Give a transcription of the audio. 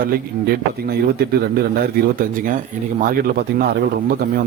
Date பார்த்தீங்கன்னா 28/2/2025ங்க. இன்னைக்கு மார்க்கெட்டில் பார்த்தீங்கன்னா அரைவல் ரொம்ப கம்மியாக.